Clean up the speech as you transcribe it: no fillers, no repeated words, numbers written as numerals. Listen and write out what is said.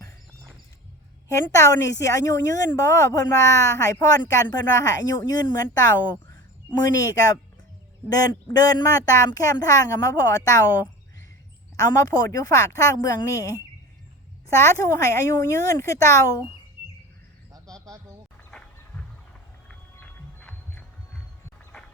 เห็นเต่านี่สิอายุยืนบ่เพิ่นว่าให้พรกันเพิ่นว่าให้อายุยืนเหมือนเต่า มื้อนี้ก็ เดินเดินมาตามแคมทางก็มาพ้อเต่า เอามาโพดอยู่ฝากทางเบื้องนี่ สาธุให้อายุยืนคือเต่า ไปไปไป